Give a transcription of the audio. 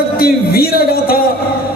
ती वीरगाथा.